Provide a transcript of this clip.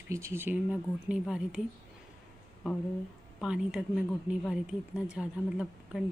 भी चीज़ें मैं घोट नहीं पा रही थी और पानी तक मैं घोट नहीं पा रही थी, इतना ज़्यादा मतलब।